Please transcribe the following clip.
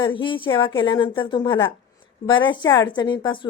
ही सेवा केल्यानंतर तुम्हाला बऱ्याचशा अडचणींपासून.